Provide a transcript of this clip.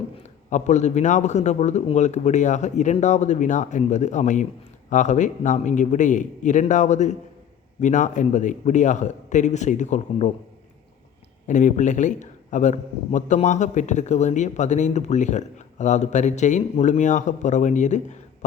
அப்பொழுது வினாவுகின்ற பொழுது உங்களுக்கு விடையாக இரண்டாவது வினா என்பது அமையும். ஆகவே நாம் இங்கே விடையை இரண்டாவது வினா என்பதை விடையாக தெரிவு செய்து கொள்கின்றோம். எனவே பிள்ளைகளை, அவர் மொத்தமாக பெற்றிருக்க வேண்டிய 15 புள்ளிகள், அதாவது பரீட்சையின் முழுமையாக பெற வேண்டியது.